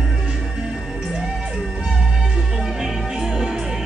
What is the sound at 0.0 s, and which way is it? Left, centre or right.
Music, centre.